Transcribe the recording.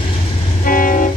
(no speech)